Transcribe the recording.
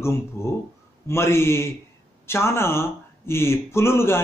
గుంపు మరి చాలా ఈ పులులు.